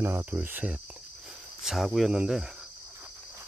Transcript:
하나, 둘, 셋. 4구였는데.